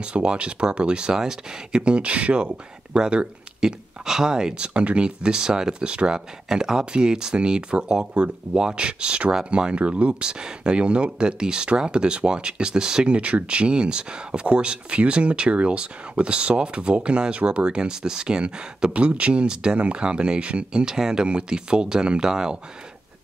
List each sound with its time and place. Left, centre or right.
0.0 s speech: right
10.2 s speech: right